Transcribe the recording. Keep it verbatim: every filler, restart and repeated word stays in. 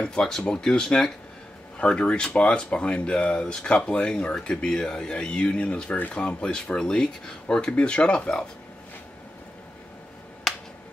Flexible gooseneck, hard to reach spots behind uh, this coupling, or it could be a, a union is very common place for a leak, or it could be the shutoff valve.